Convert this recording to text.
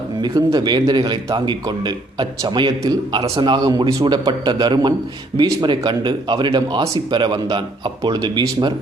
மிகுந்த வேதனைகளை தாங்கிக் கொண்டு. அச்சமயத்தில் அரசனாக முடிசூடப்பட்ட தருமன் பீஷ்மரை கண்டு அவரிடம் ஆசி பெற வந்தான். அப்பொழுது பீஷ்மர்